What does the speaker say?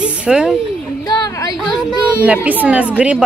Написано с